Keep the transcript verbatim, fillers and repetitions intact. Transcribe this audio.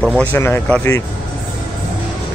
Promotion है काफ़ी।